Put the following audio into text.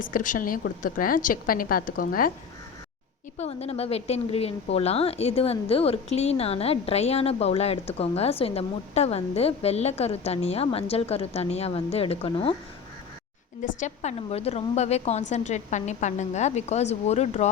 டிஸ்கிரிப்ஷன்லேயும் கொடுத்துக்கிறேன், செக் பண்ணி பார்த்துக்கோங்க. இப்போ வந்து நம்ம வெட் இன்க்ரீடியன்ட் போகலாம். இது வந்து ஒரு க்ளீனான ட்ரையான பவுலாக எடுத்துக்கோங்க. ஸோ இந்த முட்டை வந்து வெள்ளைக்கரு தனியாக மஞ்சள் கரு தனியாக வந்து எடுக்கணும். இந்த ஸ்டெப் பண்ணும்பொழுது ரொம்பவே கான்சென்ட்ரேட் பண்ணி பண்ணுங்கள். Because ஒரு ட்ராப்